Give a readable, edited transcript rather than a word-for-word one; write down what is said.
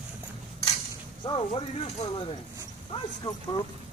So, what do you do for a living? I scoop poop.